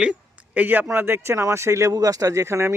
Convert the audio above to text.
এই যে আপনারা দেখছেন আমার সেই লেবু গাছটা, যেখানে আমি